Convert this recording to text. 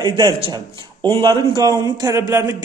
Edərkən onların qanuni tələblərini.